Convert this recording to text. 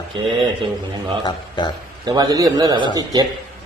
โอเค โอเค บ่เป็นหยังดอก ครับ ครับ แต่ว่าอย่าลืมเด้อล่ะ วันที่ 7